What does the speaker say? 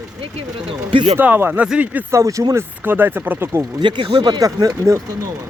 Який протокол? Підстава. Назвіть підставу, чому не складається протокол. В яких випадках не Постанова.